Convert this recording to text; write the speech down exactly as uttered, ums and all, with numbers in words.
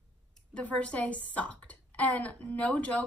The first day sucked. And no joke,